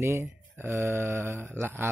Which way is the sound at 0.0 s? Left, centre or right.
Right.